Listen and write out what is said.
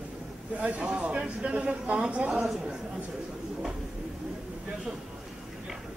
The ICC stands.